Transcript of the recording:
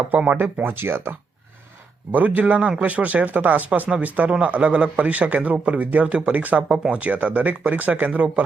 આપવા માટે પહોંચ્યા હતા. ભરૂચ જિલ્લાના અંકલેશ્વર શહેર તથા આસપાસના વિસ્તારોના અલગ અલગ પરીક્ષા કેન્દ્રો ઉપર વિદ્યાર્થીઓ પરીક્ષા આપવા પહોંચ્યા હતા. દરેક પરીક્ષા કેન્દ્રો ઉપર.